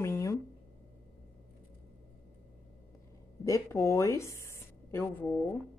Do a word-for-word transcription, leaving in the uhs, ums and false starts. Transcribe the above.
Depois, eu vou.